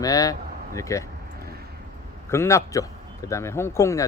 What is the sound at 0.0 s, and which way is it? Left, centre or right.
Speech, centre.